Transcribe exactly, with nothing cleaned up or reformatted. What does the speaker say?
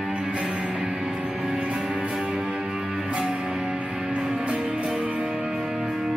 (no speech)